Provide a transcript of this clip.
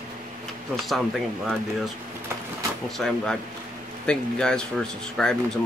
Just I'm thinking of ideas. I thank you guys for subscribing to